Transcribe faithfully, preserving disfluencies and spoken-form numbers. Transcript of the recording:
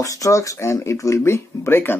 Obstructs and it will be broken.